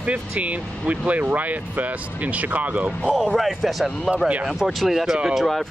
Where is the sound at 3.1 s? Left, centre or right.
Centre.